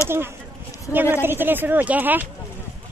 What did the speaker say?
यमुनोत्री के लिए शुरू हो गया है।